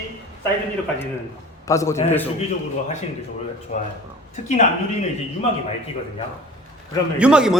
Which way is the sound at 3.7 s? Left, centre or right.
Left.